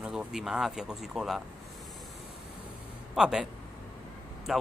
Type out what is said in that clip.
Odor di mafia, così colà. Vabbè.